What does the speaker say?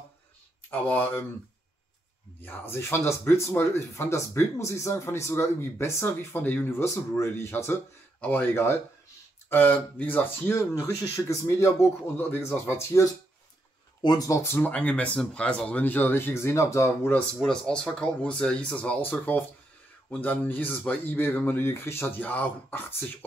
Aber ja, also ich fand das Bild zum Beispiel, ich fand das Bild, muss ich sagen, fand ich sogar irgendwie besser wie von der Universal Blu-ray, die ich hatte. Aber egal. Wie gesagt, hier ein richtig schickes Mediabook und wie gesagt, wattiert. Und noch zu einem angemessenen Preis. Also wenn ich da welche gesehen habe, da wo das ausverkauft, wo es ja hieß, das war ausverkauft. Und dann hieß es bei eBay, wenn man die gekriegt hat, ja, 80